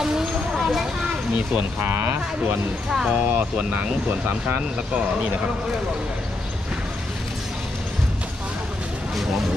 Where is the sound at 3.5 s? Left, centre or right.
Right.